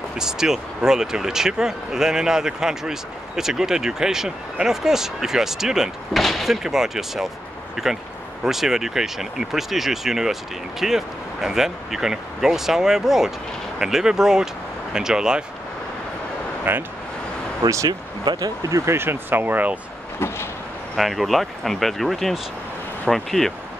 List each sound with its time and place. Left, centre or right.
0.2 s speech: centre
16.7 s speech: right
17.6 s speech: right
18.4 s speech: right
18.9 s speech: right
20.9 s speech: centre